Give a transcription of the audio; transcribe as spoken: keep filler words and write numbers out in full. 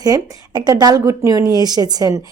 একটা ডাল ঘুটনিও নিয়ে এসেছেন।